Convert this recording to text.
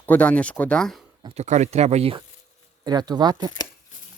Шкода, не шкода, як то кажуть, треба їх рятувати.